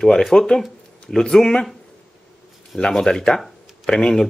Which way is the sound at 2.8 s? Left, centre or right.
Centre.